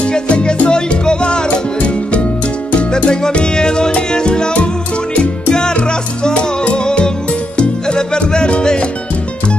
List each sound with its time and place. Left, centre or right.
0.3 s music: left
5.5 s music: left